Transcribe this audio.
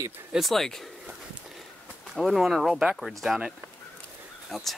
It's like, I wouldn't want to roll backwards down it.